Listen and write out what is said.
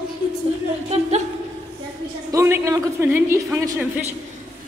Da. Dominik, nimm mal kurz mein Handy. Ich fange jetzt schon den Fisch.